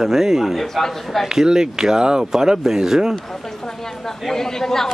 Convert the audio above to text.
Também? Que legal, parabéns, viu?